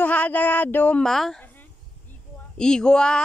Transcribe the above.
Tũhandaga ndũma, igwa.